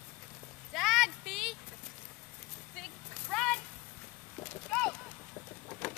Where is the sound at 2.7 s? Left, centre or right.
Centre.